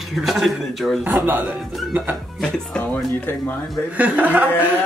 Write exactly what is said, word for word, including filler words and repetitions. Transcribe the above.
You're Tiffany George. I'm not answering that. Oh, and you take mine, baby? Yeah.